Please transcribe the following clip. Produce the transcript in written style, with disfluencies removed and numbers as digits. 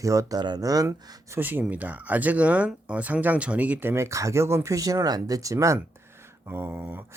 되었다라는 소식입니다. 아직은 상장 전이기 때문에 가격은 표시는 안 됐지만